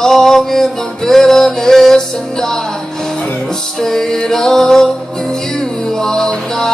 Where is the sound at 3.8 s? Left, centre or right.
Centre.